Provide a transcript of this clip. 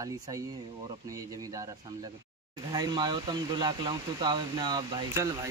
खाली सही है और अपने ये जमींदार असम लगे। घड़ाई मायो तुम डुला के लाऊं, तू तो आवे ना आप भाई। चल भाई।